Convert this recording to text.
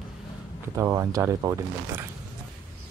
Kita wawancari Pak Udin bentar.